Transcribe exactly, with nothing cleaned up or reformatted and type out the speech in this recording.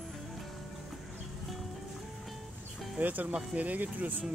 Evet Irmak, nereye götürüyorsun?